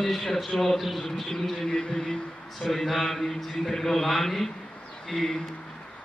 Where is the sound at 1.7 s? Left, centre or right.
Left.